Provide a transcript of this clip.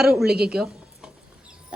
ഉള്ളിലേക്കോ.